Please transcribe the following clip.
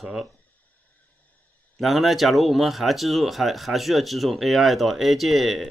和。然后呢，假如我们还需要计算 ai 到 aj。